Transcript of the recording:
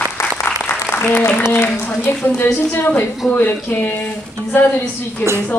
네, 오늘 관객분들 실제로 뵙고 이렇게 인사드릴 수 있게 돼서.